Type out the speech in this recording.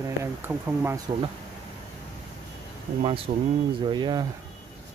Nên em không mang xuống đâu, không mang xuống dưới.